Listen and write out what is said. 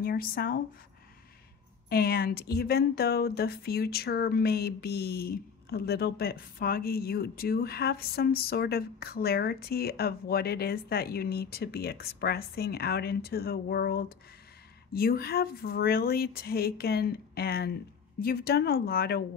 Yourself. And even though the future may be a little bit foggy, you do have some sort of clarity of what it is that you need to be expressing out into the world. You have really taken and you've done a lot of